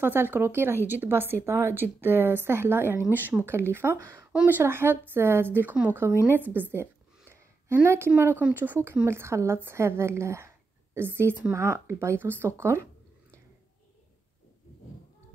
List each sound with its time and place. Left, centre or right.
0.0 s a woman's voice: right
3.1 s a woman's voice: right
6.3 s a sound: right
8.2 s a woman's voice: right
9.0 s a woman's voice: right
11.5 s a woman's voice: right
12.2 s a woman's voice: right